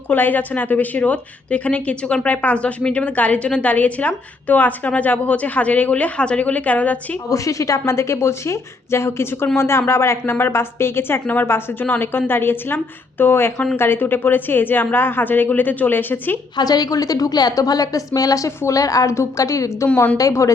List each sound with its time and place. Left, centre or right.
0.1 s a woman's voice: left
7.3 s a woman's voice: left
16.6 s a woman's voice: left